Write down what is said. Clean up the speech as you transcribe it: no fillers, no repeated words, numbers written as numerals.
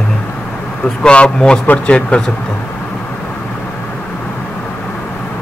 उसको आप माउस पर चेक कर सकते हैं।